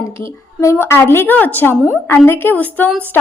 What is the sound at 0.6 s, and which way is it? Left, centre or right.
A woman's voice, left.